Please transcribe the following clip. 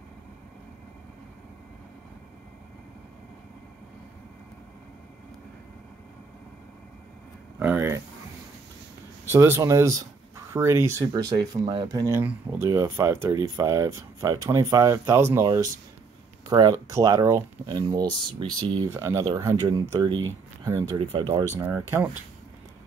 All right. So this one is pretty super safe in my opinion. We'll do a 535, 525, $1,000 collateral, and we'll receive another $130, $135 in our account.